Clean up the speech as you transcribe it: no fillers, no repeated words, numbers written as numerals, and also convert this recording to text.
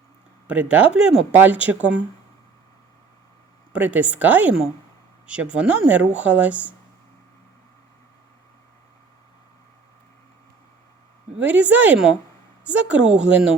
Придавлюємо пальчиком. Притискаємо, щоб вона не рухалась. Вирізаємо закруглену.